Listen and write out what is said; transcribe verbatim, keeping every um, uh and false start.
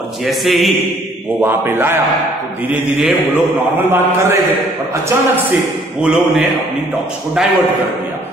और जैसे ही वो वहां पे लाया तो धीरे धीरे वो लोग नॉर्मल बात कर रहे थे और अचानक से वो लोग ने अपनी टॉक्स को डाइवर्ट कर दिया।